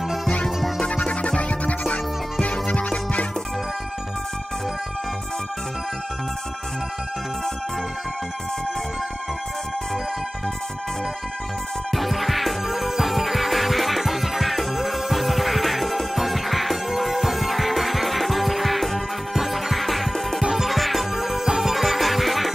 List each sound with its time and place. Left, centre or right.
1.0 s music: left
1.5 s music: left
11.9 s music: centre